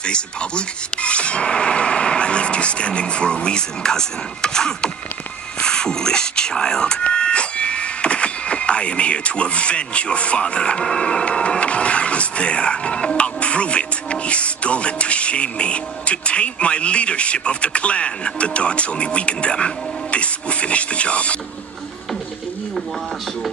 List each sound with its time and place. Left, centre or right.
0.0 s speech: left